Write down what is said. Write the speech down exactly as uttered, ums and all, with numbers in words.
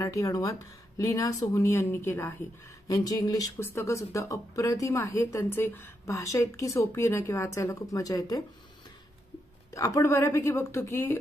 मराठी अनुवाद लीना सोहोनी यांनी केला आहे. यांची इंग्लिश पुस्तकं सुद्धा अप्रतिम आहे. त्यांची भाषा इतकी सोपी आहे ना की वाचायला खूप मजा येते. आपण बऱ्यापैकी बघतो की.